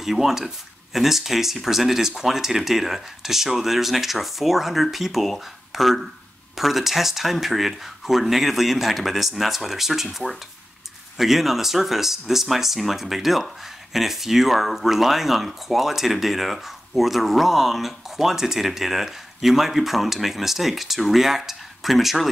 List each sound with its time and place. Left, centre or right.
0.0 s speech: centre